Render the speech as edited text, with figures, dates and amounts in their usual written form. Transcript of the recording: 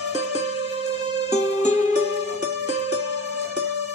(no speech)